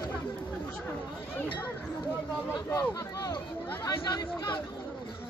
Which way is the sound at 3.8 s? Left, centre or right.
Left.